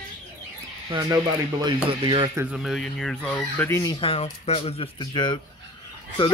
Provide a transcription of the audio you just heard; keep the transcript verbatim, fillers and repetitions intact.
Uh, nobody believes that the Earth is a million years old, but anyhow, that was just a joke. So.